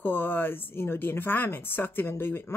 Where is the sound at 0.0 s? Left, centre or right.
Left.